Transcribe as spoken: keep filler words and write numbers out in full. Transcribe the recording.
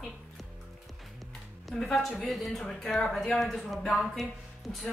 Non vi faccio il video dentro perché, raga, praticamente sono bianchi, non ci sono.